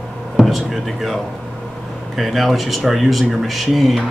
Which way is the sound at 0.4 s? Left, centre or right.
Centre.